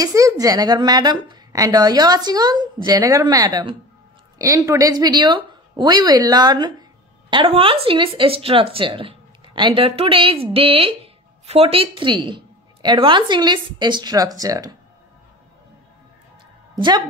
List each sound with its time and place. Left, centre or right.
0.0 s a woman's voice: centre
16.7 s a woman's voice: centre